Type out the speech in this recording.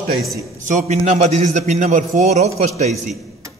IC. So pin number, this is the pin number 4 of first IC.